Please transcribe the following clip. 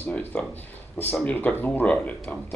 Знаете, там, на самом деле, как на Урале, там.